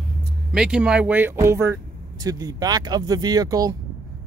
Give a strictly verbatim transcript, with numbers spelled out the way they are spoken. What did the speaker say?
Making my way over to the back of the vehicle.